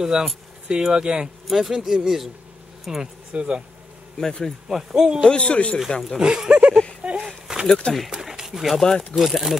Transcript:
Susan, see you again. My friend is Mizu. Susan. My friend. What? Oh, sorry, sorry, down, down. Look to me. About go the another.